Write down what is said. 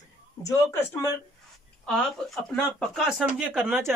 जो कस्टमर आप अपना पक्का समझे करना चाहते।